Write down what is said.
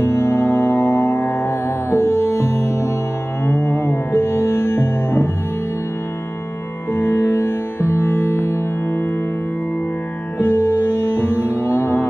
(no speech)